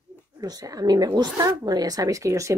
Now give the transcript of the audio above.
No sé, a mí me gusta. Bueno, ya sabéis que yo siempre